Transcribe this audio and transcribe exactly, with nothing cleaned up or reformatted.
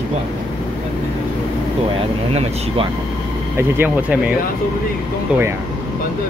奇怪。对啊，怎么会那么奇怪？而且今天火车也没有。说不定对呀。团队。